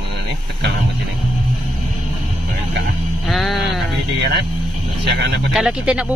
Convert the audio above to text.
Ni tekan lama sini. Dekat. Tapi dia lah. Siaran apa? Kalau kita nak.